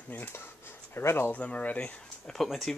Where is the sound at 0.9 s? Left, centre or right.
Left.